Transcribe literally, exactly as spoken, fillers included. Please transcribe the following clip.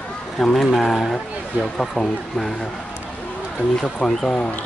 ยังไม่มาครับ เดี๋ยวก็คงมาครับ ตอนนี้ทุกคนก็